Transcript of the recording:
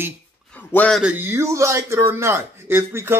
Whether you like it or not, it's because